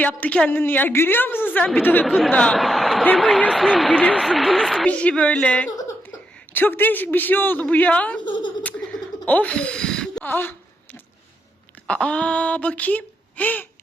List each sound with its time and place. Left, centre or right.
0.0 s speech: left
0.6 s a man's voice: left
2.0 s speech: centre
2.3 s speech: centre
2.6 s a sound: centre
3.2 s speech: centre
3.8 s speech: centre
4.2 s speech: centre
4.9 s speech: left
6.5 s a man's voice: left
8.8 s a sound: centre
9.2 s speech: left
10.2 s a man's voice: left
11.9 s speech: centre